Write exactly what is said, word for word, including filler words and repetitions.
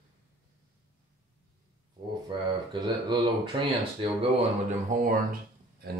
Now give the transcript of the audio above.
Four, five, 'cause that little old trend's still going with them horns. And